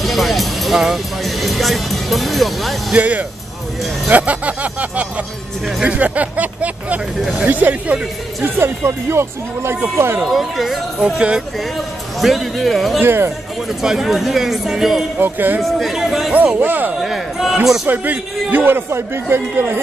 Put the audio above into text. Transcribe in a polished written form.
This guy from New York, right? Yeah. Oh yeah. He said he from New York, so you would like to fight him. Okay. Okay. Baby Miller. Yeah. I want to fight you here in New York. Okay. Oh wow. Yeah. You want to fight Big Baby Miller?